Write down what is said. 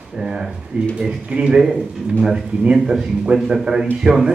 Y escribe unas 550 tradiciones.